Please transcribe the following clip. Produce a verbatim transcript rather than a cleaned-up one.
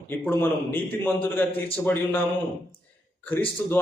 ఇప్పుడు మనం నీతిమంతులుగా తీర్చబడి ఉన్నాము క్రీస్తు ద్వారా.